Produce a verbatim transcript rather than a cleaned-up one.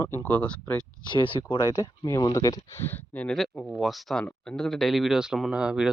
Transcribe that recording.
ఇంకొక స్ప్రే చేసి కూడా అయితే మీ ముందుకైతే నేనైతే వస్తాను. ఎందుకంటే డైలీ వీడియోస్లో మన వీడియోస్.